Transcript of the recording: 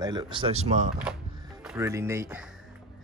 They look so smart, really neat.